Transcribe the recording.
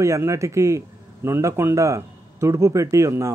ఎన్నటికీ నుండకుండా తుడుపు పెట్టి ఉన్నావు.